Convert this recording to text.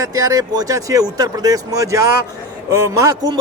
અત્યારે પહોંચ્યા છીએ ઉત્તર પ્રદેશમાં, જ્યાં મહાકુંભ.